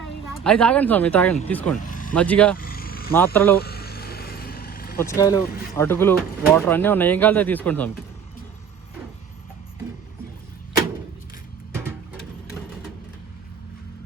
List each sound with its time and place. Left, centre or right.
0.4 s speech: centre
1.8 s vehicle: left
2.1 s speech: centre
2.6 s a sound: left
3.3 s speech: centre
3.6 s vehicle: left
5.0 s speech: centre